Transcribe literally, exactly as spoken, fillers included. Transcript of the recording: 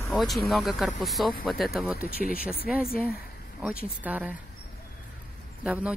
Очень много корпусов. Вот это вот училище связи. Очень старое. Давно.